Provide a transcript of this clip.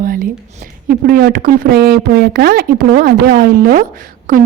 ఇప్పుడు ఈ అటుకులు ఫ్రై అయిపోయాక ఇప్పుడు అదే ఆయిల్లో కొంచెం.